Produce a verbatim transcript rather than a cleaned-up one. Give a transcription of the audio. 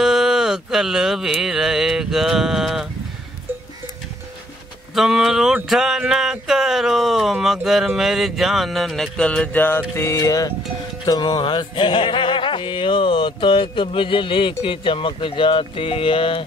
कल भी रहेगा। तुम रूठा न करो मगर मेरी जान निकल जाती है। तुम हंसती रहती हो तो एक बिजली की चमक जाती है।